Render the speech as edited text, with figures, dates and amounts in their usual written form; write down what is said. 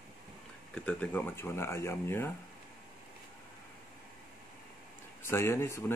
Kita tengok macam mana ayamnya. Saya ni sebenarnya